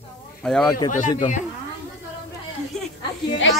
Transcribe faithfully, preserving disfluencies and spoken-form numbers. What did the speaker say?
Allá va quietecito.